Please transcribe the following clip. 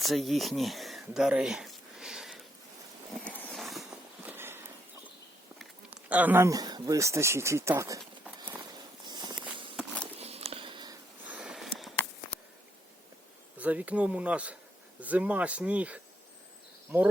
Це їхні дари. А нам вистачить і так. За вікном у нас зима, сніг.